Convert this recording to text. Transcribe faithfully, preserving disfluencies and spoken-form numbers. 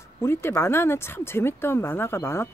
우리 때 만화는 참 재밌던 만화가 많았.